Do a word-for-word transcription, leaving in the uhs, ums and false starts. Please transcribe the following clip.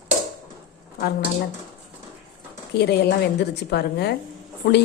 பாருங்கள், நல்லா கீரையெல்லாம் வெந்துருச்சு பாருங்கள். புளி.